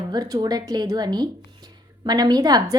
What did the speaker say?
ఎవ్వరు చూడట్లేదు అని మన మీద అబ్జర్వ్.